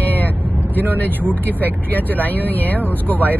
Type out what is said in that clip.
जिन्होंने झूठ की फैक्ट्रियां चलाई हुई हैं उसको वायरल।